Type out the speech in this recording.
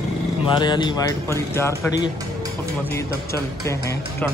हमारे वाली वाइट परी तैयार खड़ी है और मज़ीद अब चलते हैं।